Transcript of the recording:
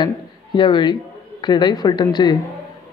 यावेळी क्रेडाई फलटणचे.